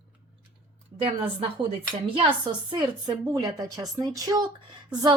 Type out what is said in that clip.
Де в нас знаходиться м'ясо, сир, цибуля та часничок.